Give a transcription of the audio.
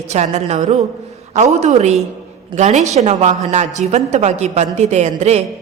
ಚಾನೆಲ್ನವರು, ಹೌದು ರೀ, ಗಣೇಶನ ವಾಹನ ಜೀವಂತವಾಗಿ ಬಂದಿದೆ ಅಂದರೆ.